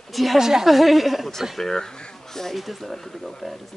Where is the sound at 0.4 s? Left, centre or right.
Centre.